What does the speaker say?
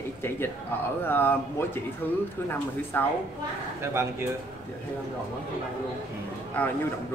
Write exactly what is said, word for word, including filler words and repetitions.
Chảy dịch ở uh, mối chỉ thứ thứ năm và thứ sáu. Thay băng chưa? Dạ thay băng rồi, quá thay băng luôn. Ừ. À, nhu động.